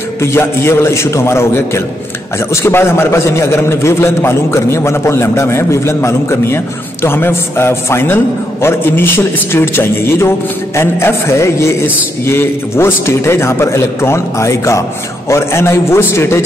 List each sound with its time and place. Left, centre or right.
0.2 s a man's voice: left